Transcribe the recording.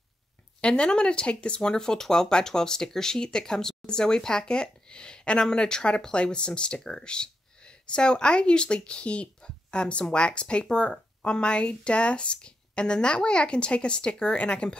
And then I'm going to take this wonderful 12 by 12 sticker sheet that comes with the Zoe packet, and I'm going to try to play with some stickers. So I usually keep some wax paper on my desk, and then that way I can take a sticker and I can put